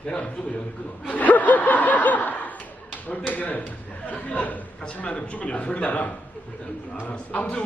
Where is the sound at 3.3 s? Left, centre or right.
Left.